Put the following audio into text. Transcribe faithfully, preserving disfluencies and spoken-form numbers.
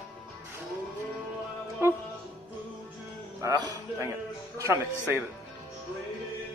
Ooh. Ah, dang it. I was trying to save it.